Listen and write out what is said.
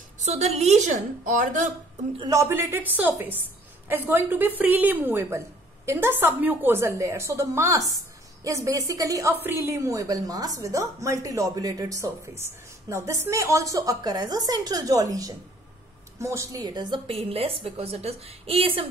So the lesion or the lobulated surface is going to be freely movable in the submucosal layer. So the mass is basically a freely movable mass with a multilobulated surface. Now this may also occur as a central jaw lesion. Mostly it is the painless because it is asymptomatic.